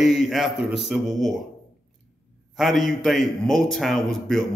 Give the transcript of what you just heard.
After the Civil War. How do you think Motown was built?